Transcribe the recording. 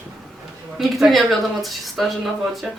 Nigdy nie wiadomo, co się zdarzy na wodzie.